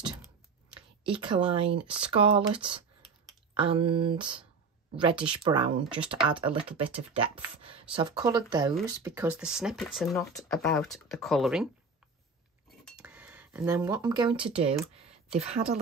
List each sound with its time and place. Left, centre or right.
0.7 s speech: centre
3.5 s a sound: centre
3.8 s speech: right
4.1 s speech: centre
12.8 s a woman's voice: centre